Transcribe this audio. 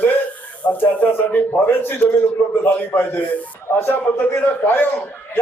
आणि त्याच्यासाठी फॉरेस्टची जमीन उपलब्ध झाली पाहिजे. अशा पद्धतीनं कायम.